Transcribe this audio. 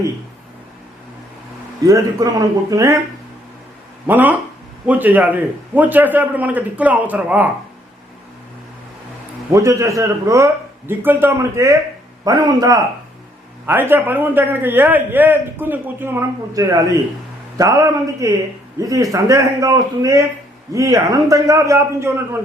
ఏ దిక్కున మనం కూర్చుని మనం పూజ చేయాలి? పూజ చేసేటప్పుడు మనకి దిక్కులు అవసరమా? పూజ చేసేటప్పుడు దిక్కులతో మనకి పని ఉందా? అయితే పని ఉంటే కనుక ఏ ఏ దిక్కుని కూర్చుని మనం పూజ చేయాలి? చాలామందికి ఇది సందేహంగా వస్తుంది. ఈ అనంతంగా వ్యాపించి ఉన్నటువంటి